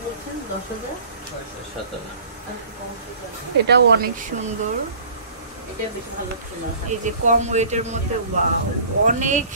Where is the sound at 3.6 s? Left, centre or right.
Right.